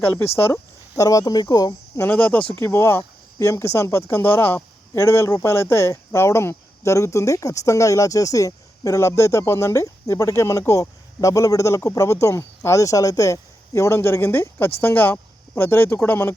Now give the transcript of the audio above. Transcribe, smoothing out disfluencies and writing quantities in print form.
కల్పిస్తారు. తర్వాత మీకు అన్నదాత సుఖీభవ పిఎం కిసాన్ పథకం ద్వారా 7,000 రూపాయలు అయితే రావడం జరుగుతుంది. ఖచ్చితంగా ఇలా చేసి మీరు లబ్ధి అయితే పొందండి. ఇప్పటికే మనకు డబ్బుల విడుదలకు ప్రభుత్వం ఆదేశాలు అయితే ఇవ్వడం జరిగింది. ఖచ్చితంగా ప్రతి రైతు కూడా మనకు.